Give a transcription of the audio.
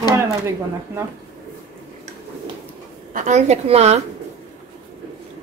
Ale na biegunach, no. A Antek ma.